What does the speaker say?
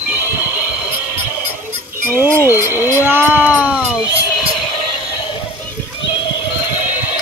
Oh, wow.